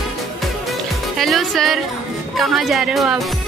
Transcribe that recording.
Hello sir, कहाँ जा रहे हो आप?